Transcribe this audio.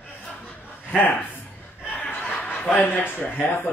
Half. If I had an extra half a